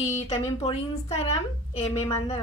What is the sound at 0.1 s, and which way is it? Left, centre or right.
Speech, centre.